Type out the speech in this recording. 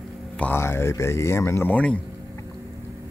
5 a.m. in the morning.